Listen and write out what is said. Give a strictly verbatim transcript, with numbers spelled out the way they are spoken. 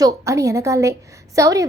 అని అనగానే శౌర్య.